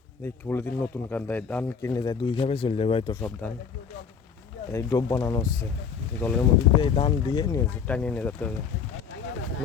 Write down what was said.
এই বলে দিন নতুন কান্দায় ধান কিনে যায়, দুই ভাবে চলে যাবে হয়তো সব ধান। এই ডোব বানানো হচ্ছে জলের মধ্যে দিয়ে, এই ধান দিয়ে নিয়ে টানিয়ে নিয়ে যেতে হবে।